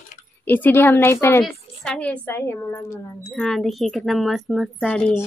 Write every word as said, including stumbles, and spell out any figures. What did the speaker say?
इसीलिए हम नहीं पहने। साड़ी ऐसा ही है, मुलायम मुलायम है। हाँ देखिए कितना मस्त मस्त साड़ी है।